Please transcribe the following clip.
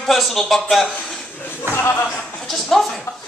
Personal bugbear. I just love him.